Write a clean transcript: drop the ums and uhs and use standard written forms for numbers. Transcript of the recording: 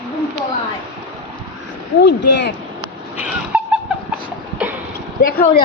তলায়। ওই দেখ, দেখাও।